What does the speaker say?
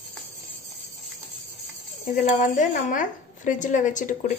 இதில் வந்து நம்ம ஃப்ரிட்ஜில் வச்சுட்டு குடி.